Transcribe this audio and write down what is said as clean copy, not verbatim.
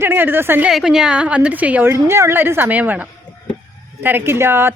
ആണെങ്കിൽ ഒരു ദിവസം അല്ലേ കുഞ്ഞാ വന്നിട്ട് ചെയ്യാം. ഒഴിഞ്ഞുള്ള ഒരു സമയം വേണം, തിരക്കില്ലാത്ത.